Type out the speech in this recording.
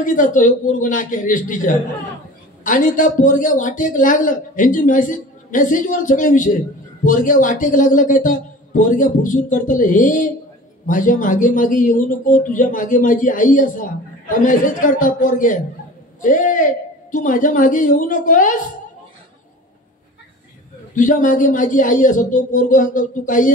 बघित असतो हे पोरगो नाक्या एसटीच्या. आणि त्या पोरग्या वाटेक लागलं, यांची मेसेजवर सगळे विषय. पोरग्या वाटेक लागलं काय तर पोरग्या पुढसून करतलं, हे माझ्या मागे मागे येऊ नको, तुझ्या मागे माझी आई असा. मेसेज करता पोरग्या, ए तू माझ्या मागे येऊ नकोस, तुझ्या मागे माझी आई असं. तो पोरगो सांगतो तू काही.